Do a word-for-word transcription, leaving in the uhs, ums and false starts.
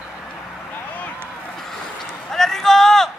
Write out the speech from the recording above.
¡Dale, Rigo!